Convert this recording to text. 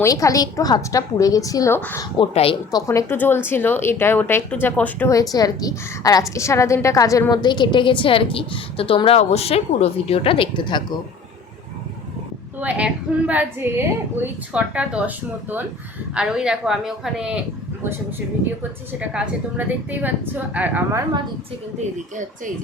ওই খালি একটু হাতটা পুড়ে গেছিলো, ওটাই তখন একটু জ্বলছিল, এটা ওটা একটু যা কষ্ট হয়েছে আর কি। আর আজকে সারাদিনটা কাজের মধ্যেই কেটে গেছে আর কি। তো তোমরা অবশ্যই পুরো ভিডিওটা দেখতে থাকো। তো এখন বাজে ওই 6:10 মতন। আর ওই দেখো আমি ওখানে বসে বসে ভিডিও করছি, সেটা কাছে তোমরা দেখতেই পাচ্ছ। আর আমার মা দিচ্ছে কিন্তু এদিকে হচ্ছে এই।